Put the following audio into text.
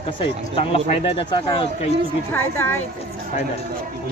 कसं आहे, चांगला फायदा आहे त्याचा का काही चुकीचं? फायदा आहे त्याचा. फायदा आहे.